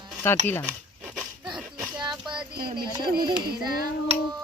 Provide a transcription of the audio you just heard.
Tati lang. तुझ्या पदीने.